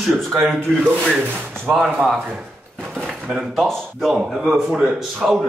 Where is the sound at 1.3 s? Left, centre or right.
Right.